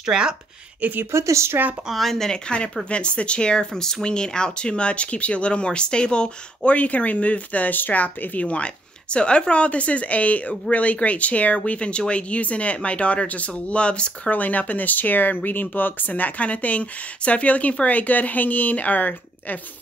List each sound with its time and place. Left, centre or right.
0.0 s speech: centre
0.7 s speech: right
1.9 s speech: centre
2.2 s speech: left
8.5 s speech: left
14.3 s speech: left